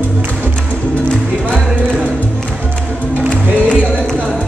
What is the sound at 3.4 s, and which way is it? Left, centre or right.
Music, right.